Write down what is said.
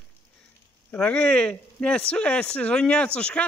Ragazzi, adesso sognazzo.